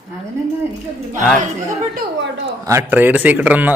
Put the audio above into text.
അതിനെന്നാ, എനിക്ക് ഒത്തിരി ആ ട്രേഡ് സീക്രട്ട്.